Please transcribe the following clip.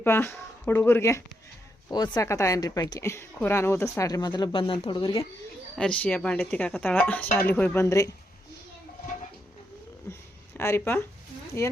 ಹುಡುಗರಿಗೆ ಓದ್ಸಾಕತ್ತಾಳೇನ್ರಿಪ್ಪ ಆಕಿ. ಕುರಾನ್ ಓದಿಸ್ತಾಳ್ರಿ ಮೊದಲು ಬಂದಂತ ಹುಡುಗರಿಗೆ. ಅರ್ಶಿಯ ಬಾಂಡೆ ತಿಕ್ಕಾಕತ್ತಾಳ, ಶಾಲಿಗೆ ಹೋಗಿ ಬಂದ್ರಿ. ಆರಿಪ್ಪ ಏನು?